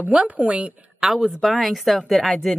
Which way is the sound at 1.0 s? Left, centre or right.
Centre.